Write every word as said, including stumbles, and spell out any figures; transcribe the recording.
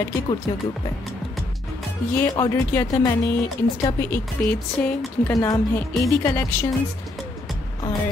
के कुर्तियों के ऊपर। ये ऑर्डर किया था मैंने इंस्टा पे एक पेज से जिनका नाम है एडी कलेक्शंस और।